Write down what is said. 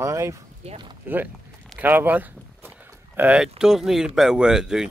Yep. Is it? Caravan. It does need a bit of work doing.